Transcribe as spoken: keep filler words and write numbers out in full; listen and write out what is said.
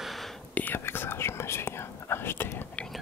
Et avec ça, je me suis acheté une.